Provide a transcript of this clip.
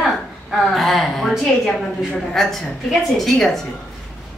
হ্যাঁ। বলছি এই যে আপনার 200 টাকা। আচ্ছা ঠিক আছে, ঠিক আছে।